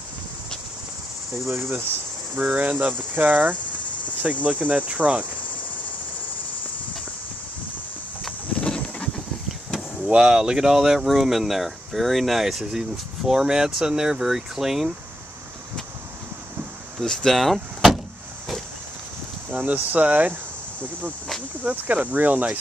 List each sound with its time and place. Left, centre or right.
1.5 s cricket: right
2.4 s cricket: right
4.2 s speech: right
8.5 s clip-clop: centre
10.0 s speech: centre
17.0 s speech: centre
19.5 s cricket: right
21.6 s cricket: right